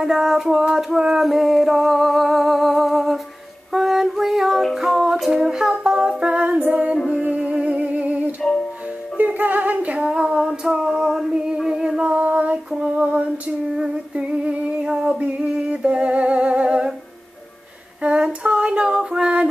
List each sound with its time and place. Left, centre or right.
0.0 s a sound: centre
3.7 s female singing: centre
4.7 s music: centre
6.4 s music: right
8.4 s music: centre
9.1 s female singing: right; by 11.3 s centre
11.3 s a sound: centre
12.0 s child singing: right
12.7 s a sound: right
13.7 s music: right
18.0 s female singing: right